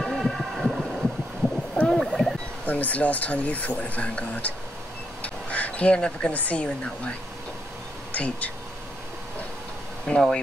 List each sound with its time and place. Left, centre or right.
0.0 s heart sounds: centre
1.9 s a sound: centre
2.6 s speech: left
5.2 s duck: left
6.3 s speech: left
10.1 s speech: centre